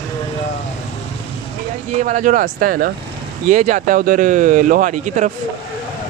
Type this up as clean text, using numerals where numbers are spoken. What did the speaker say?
यार ये वाला जो रास्ता है ना, ये जाता है उधर लोहाड़ी की तरफ।